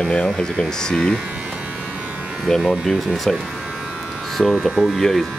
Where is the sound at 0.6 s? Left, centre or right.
Centre.